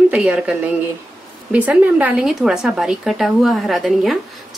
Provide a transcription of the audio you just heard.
तैयार कर लेंगे। बेसन में हम डालेंगे थोड़ा सा बारीक कटा हुआ हरा धनिया।